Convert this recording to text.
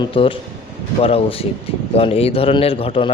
করা উচিত, কারণ এই ধরনের ঘটনা।